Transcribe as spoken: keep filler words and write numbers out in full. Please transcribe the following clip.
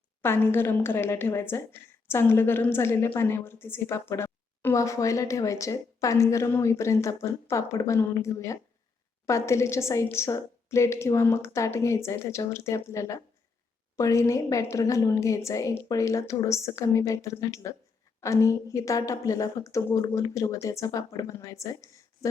पाणी गरम करायला ठेवायचं आहे. चांगलं गरम झालेल्या पाण्यावरतीच हे पापड वाफवायला ठेवायचे. पाणी गरम होईपर्यंत आपण पापड बनवून घेऊया. पातेल्याच्या साईजचं प्लेट किंवा मग ताट घ्यायचं आहे. त्याच्यावरती आपल्याला पळीने बॅटर घालून घ्यायचं आहे. एक पळीला थोडंसं कमी बॅटर घातलं आणि हे ताट आपल्याला फक्त गोल गोल फिरवत याचा पापड बनवायचा आहे.